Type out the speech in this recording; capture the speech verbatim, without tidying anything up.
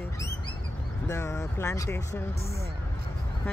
The plantations. Yeah.